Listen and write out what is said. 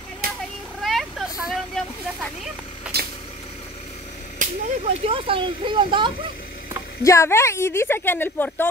Quería seguir recto, saber dónde íbamos a ir a salir. No digo yo, hasta en el río andaba, pues. Ya ve, y dice que en el portón.